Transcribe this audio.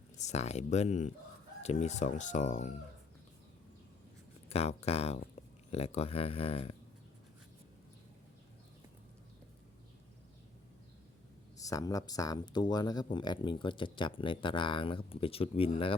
สายเบิ้ลจะมี 22 99 และก็ 55 สำหรับ 3 ตัวนะครับผมแอดมินก็จะจับในตารางนะครับผมเป็นชุดวินนะครับ